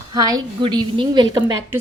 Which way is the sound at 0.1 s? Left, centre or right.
Centre.